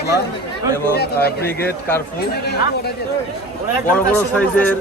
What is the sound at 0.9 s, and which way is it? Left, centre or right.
Speech, left.